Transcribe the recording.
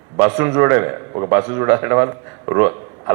బస్సును చూడడమే. ఒక బస్సు చూడాలంటే వాళ్ళు.